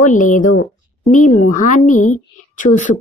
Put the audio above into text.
లేదో నీ మొహాన్ని చూసుకో.